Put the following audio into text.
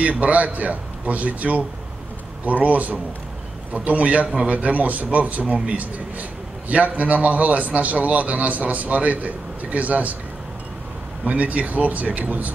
Браття по життю, по розуму, по тому, як ми ведемо себе в цьому місті. Як не намагалась наша влада нас розсварити, тільки заськи. Ми не ті хлопці, які будуть.